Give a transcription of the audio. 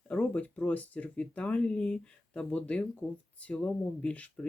Робить простір вітальні та будинку в цілому більш